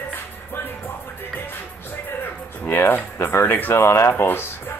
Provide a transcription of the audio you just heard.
Yeah, the verdict's in on apples.